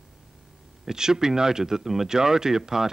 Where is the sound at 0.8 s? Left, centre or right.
Centre.